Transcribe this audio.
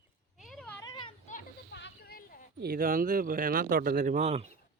இது வந்து இப்போ என்ன தோட்டம் தெரியுமா?